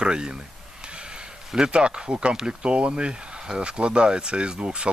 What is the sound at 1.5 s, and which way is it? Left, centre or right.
Speech, centre.